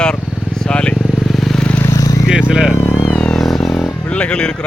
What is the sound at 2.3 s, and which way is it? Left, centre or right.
Vehicle, centre.